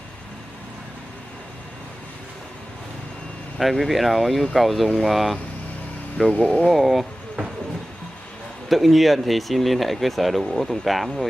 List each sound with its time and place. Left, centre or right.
3.5 s speech: centre
6.2 s speech: left
6.6 s speech: centre
8.6 s speech: centre